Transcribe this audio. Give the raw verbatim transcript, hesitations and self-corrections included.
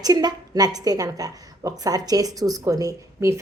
నచ్చిందా? నచ్చితే కనుక ఒకసారి చేసి చూసుకొని మీ.